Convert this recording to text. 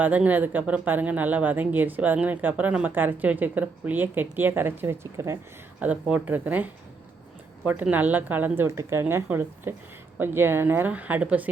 வதங்கினதுக்கப்புறம் பாருங்கள், நல்லா வதங்கிருச்சு. வதங்கினதுக்கப்புறம் நம்ம கரைச்சி வச்சுருக்கிற புளியை கெட்டியாக கரைச்சி வச்சுக்கிறேன், அதை போட்டிருக்கிறேன். போட்டு நல்லா கலந்து விட்டுக்கோங்க. விட்டுட்டு கொஞ்சம் நேரம் அடுப்பை.